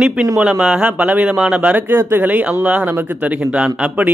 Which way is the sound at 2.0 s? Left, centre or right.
Right.